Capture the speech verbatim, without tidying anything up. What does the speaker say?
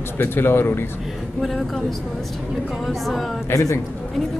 Splitsvilla or Roadies? Whatever comes first, because uh, Anything. Anything.